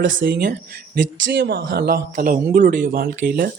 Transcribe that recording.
செய்யுங்க. நிச்சயமாக அல்லாஹ் தஆலா உங்களுடைய வாழ்க்கையில்.